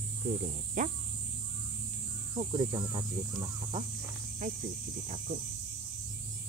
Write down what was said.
クレちゃん。もうクレちゃんもタッチできましたか？はい、次、ちびたくん。